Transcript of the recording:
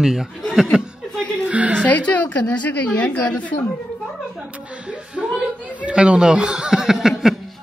你呀。谁最有可能是个严格的父母？ I don't know.